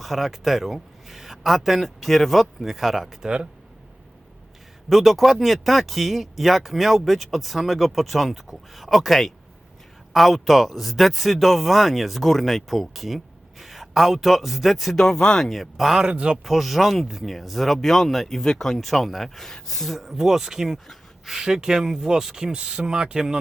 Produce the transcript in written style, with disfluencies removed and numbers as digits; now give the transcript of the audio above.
Charakteru, a ten pierwotny charakter był dokładnie taki, jak miał być od samego początku. Okej, auto zdecydowanie z górnej półki, auto zdecydowanie bardzo porządnie zrobione i wykończone, z włoskim szykiem, włoskim smakiem. No.